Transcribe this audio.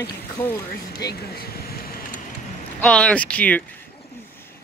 Get colder as the day goes. Oh, that was cute.